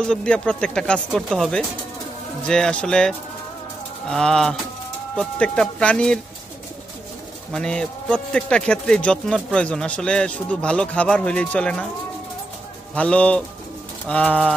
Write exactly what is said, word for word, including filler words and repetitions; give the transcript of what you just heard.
মনোযোগ দিয়ে প্রত্যেকটা কাজ করতে হবে। যে আসলে প্রত্যেকটা প্রাণীর মানে প্রত্যেকটা ক্ষেত্রেই যত্নের প্রয়োজন। আসলে শুধু ভালো খাবার হইলেই চলে না, ভালো।